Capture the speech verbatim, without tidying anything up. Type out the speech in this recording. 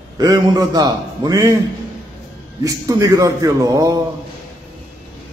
ಏ ಮುನಿರತ್ನ ಮುನಿ, ಇಷ್ಟು ನಿಗರಾಡ್ತೀಯಲ್ಲೋ.